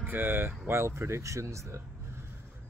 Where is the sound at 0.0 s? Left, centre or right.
Right.